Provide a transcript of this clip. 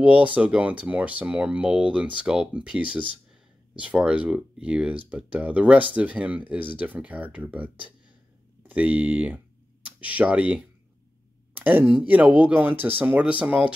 We'll also go into some more mold and sculpt and pieces as far as what he is, but the rest of him is a different character. But the Shotti, and you know, we'll go into some, what are some